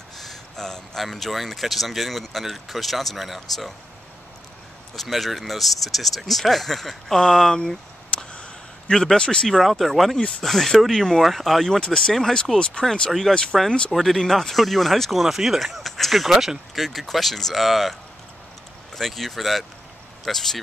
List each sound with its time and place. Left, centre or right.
0.2 s speech: centre
4.9 s speech: centre
7.5 s a sound: centre
9.5 s speech: centre
13.9 s speech: centre
18.9 s speech: centre